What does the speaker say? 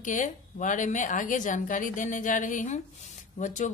के बारे में आगे जानकारी देने जा रही हूँ। बच्चों।